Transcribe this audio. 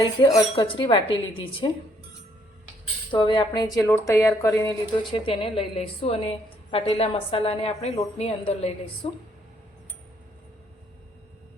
રીતે અધકચરી વાટી લીધી છે. તો હવે આપણે જે લોટ તૈયાર કરીને લીધો છે તેને લઈ લઈશું અને વાટેલા મસાલાને આપણે લોટની અંદર લઈ લઈશું.